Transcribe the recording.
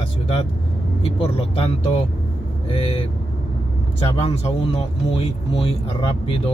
Ciudad y por lo tanto se avanza uno muy muy rápido.